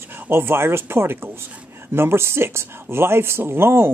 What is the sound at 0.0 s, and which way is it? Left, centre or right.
Speech, right.